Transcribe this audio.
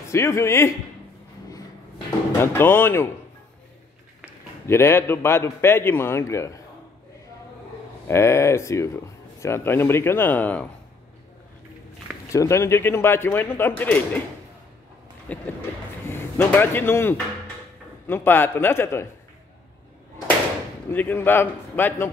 Silvio e Antônio, direto do bar do Pé de Manga. É, Silvio, seu Antônio não brinca não. Seu Antônio no dia que não bate um, ele não dorme direito, hein? Não bate num pato, né, seu Antônio? No dia que não bate num